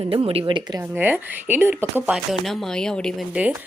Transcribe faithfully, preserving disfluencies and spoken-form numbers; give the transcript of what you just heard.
வந்து முடிவெடுக்கிறாங்க. இன்னொரு பக்கம் பார்த்தோன்னா மாயாவுடைய வந்து.